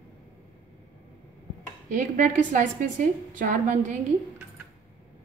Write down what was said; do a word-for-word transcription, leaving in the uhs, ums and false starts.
एक ब्रेड के स्लाइस में से चार बन जाएंगी।